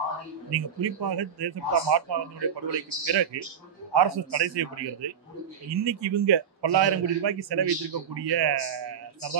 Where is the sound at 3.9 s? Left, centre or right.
Right.